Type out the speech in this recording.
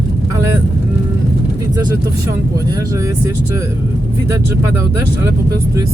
Ale widzę, że to wsiąkło, nie? Że jest jeszcze, widać, że padał deszcz, ale po prostu jest.